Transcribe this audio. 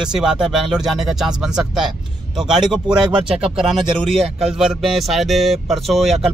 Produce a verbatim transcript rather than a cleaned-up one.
ऐसी बात है, बैंगलोर जाने का चांस बन सकता है। तो गाड़ी को पूरा एक बार चेकअप कराना जरूरी है। कल वर में शायद परसों या कल।